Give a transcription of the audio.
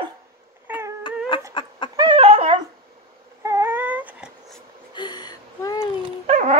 Marley.